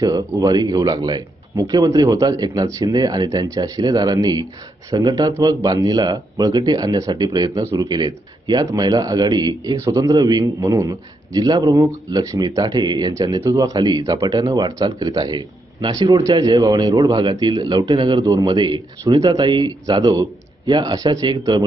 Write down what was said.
उभारी घेऊ लागलाय. मुख्यमंत्री होताच एकनाथ शिंदे आणि त्यांच्या शिलेदारांनी संघटनात्मक बांधणीला बळकटी आणण्यासाठी प्रयत्न सुरू केलेत. यात महिला आघाडी एक स्वतंत्र विंग म्हणून जिल्हाप्रमुख लक्ष्मी ताठे यांच्या नेतृत्वाखाली झपाट्यानं वाटचाल करीत आहे. नाशिक रोडच्या जय भवानी रोड भागातील लवटेनगर 2 मध्ये सुनीताताई जाधव या अशाच एक तळमळीच्या.